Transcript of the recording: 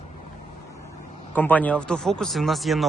Компанія «Автофокус», і в нас є.